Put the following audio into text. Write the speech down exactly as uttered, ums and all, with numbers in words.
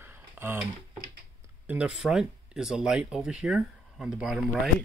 Um, in the front is a light over here on the bottom right.